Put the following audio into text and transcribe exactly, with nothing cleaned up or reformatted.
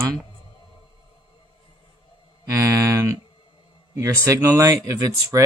On. And your signal light, if it's red,